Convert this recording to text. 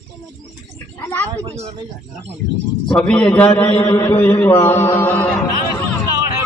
26,001 રૂપિયો એક વાર.